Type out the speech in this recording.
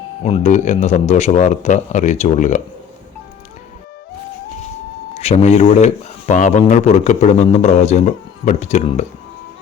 ഉണ്ട് എന്ന സന്തോഷ വാർത്ത അറിയിച്ചു കൊള്ളുക. ക്ഷമയിലൂടെ പാപങ്ങൾ പൊറുക്കപ്പെടുമെന്നും പ്രവാചകൻ പഠിപ്പിച്ചിട്ടുണ്ട്.